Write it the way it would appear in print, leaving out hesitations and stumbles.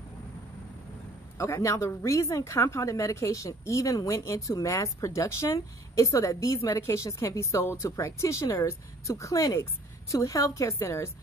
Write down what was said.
Okay. Now, the reason compounded medication even went into mass production is so that these medications can be sold to practitioners, to clinics, to healthcare centers.